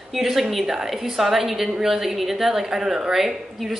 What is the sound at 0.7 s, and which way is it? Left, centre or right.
A woman's voice, centre.